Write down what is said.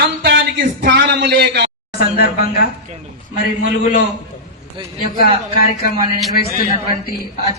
ప్రాంతానికి స్థానము లేక సందర్భంగా మరి ములుగులో యొక్క కార్యక్రమాన్ని నిర్వహిస్తున్నటువంటి.